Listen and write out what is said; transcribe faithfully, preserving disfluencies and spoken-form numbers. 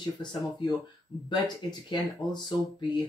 For some of you, but it can also be.